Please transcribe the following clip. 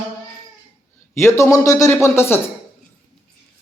येतो म्हणतोय तरी पण तसंच.